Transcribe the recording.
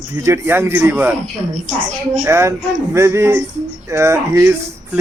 Visit Yangtze River and maybe he is.